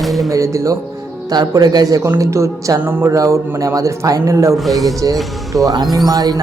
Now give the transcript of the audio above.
মেরে দিল। তারপরে গাইজ এখন কিন্তু 4 নম্বর রাউন্ড, মানে আমাদের ফাইনাল রাউন্ড হয়ে গেছে। তো আমি মারি না।